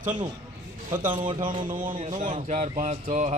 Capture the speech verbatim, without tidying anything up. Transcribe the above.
છન્નું, સત્તાણું, અઠાણું, નવ્વાણું, નવ્વાણું, ચાર, પાંચ, છ.